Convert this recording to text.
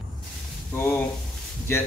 तो।